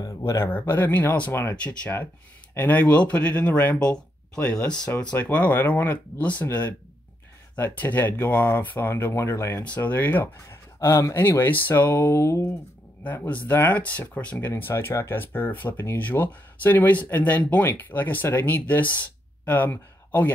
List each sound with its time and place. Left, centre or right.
0.2 s speech: left
7.5 s speech: left
11.1 s speech: left
13.0 s speech: centre
14.4 s speech: left